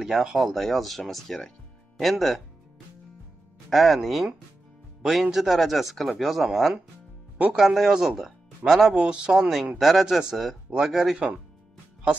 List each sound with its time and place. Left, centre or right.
0.0 s speech: centre
3.7 s speech: centre
8.9 s speech: centre
11.1 s speech: centre